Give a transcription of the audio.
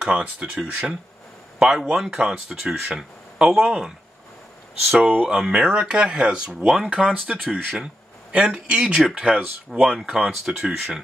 Constitution by one constitution alone. So America has one constitution and Egypt has one constitution.